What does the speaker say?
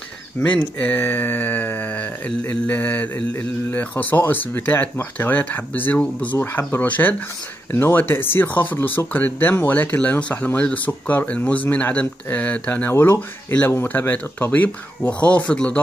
من الخصائص بتاعة محتويات بذور حب الرشاد ان هو تأثير خافض لسكر الدم، ولكن لا ينصح لمريض السكر المزمن عدم تناوله الا بمتابعة الطبيب، وخافض لضغط.